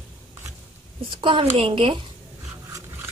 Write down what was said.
इसको हम लेंगे।